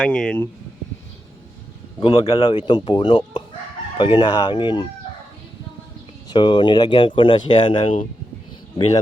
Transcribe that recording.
Hangin, gumagalaw itong puno pag hinahangin. So nilagyan ko na siya ng bilang.